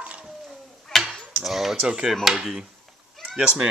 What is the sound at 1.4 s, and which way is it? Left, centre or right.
Speech, centre.